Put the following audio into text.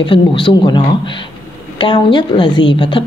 Cái phần bổ sung của nó cao nhất là gì và thấp.